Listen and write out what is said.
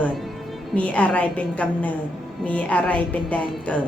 ด มีอะไรเป็นกำเนิด มีอะไรเป็นแดนเกิด